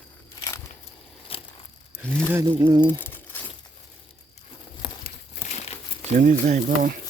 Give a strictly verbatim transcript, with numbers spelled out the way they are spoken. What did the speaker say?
อันนี้ได้ลูกหนึ่ง เดี๋ยวนี้ได้บ่